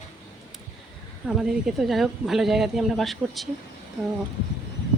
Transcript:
আমাদের এদিকে তো যাই হোক ভালো জায়গাতেই আমরা বাস করছি। তো।